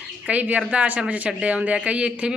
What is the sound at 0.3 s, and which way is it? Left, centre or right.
Speech, right.